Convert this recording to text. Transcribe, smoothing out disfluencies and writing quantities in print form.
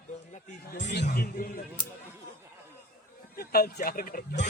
चार.